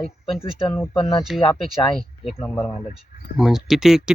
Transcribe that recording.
एक 25 टन उत्पन्नाची अपेक्षा आहे एक नंबर मालाची. म्हणजे किती?